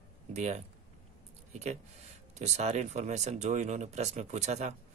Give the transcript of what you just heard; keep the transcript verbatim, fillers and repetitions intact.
दिया है। ठीक है, तो सारी इन्फॉर्मेशन जो इन्होंने प्रश्न में पूछा था।